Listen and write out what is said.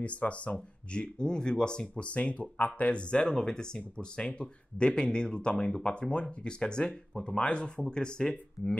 Administração de 1,5% até 0,95%, dependendo do tamanho do patrimônio. O que isso quer dizer? Quanto mais o fundo crescer,